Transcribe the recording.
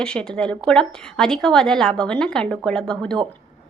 ಕ್ಷೇತ್ರದಲ್ಲೂ ಕೂಡ ಅಧಿಕವಾದ ಲಾಭವನ್ನು ಕಂಡುಕೊಳ್ಳಬಹುದು.